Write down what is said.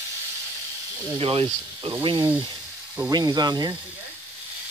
We're gonna get all these little wings on here.